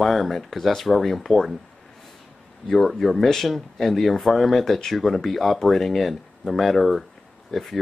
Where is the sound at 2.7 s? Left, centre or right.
Centre.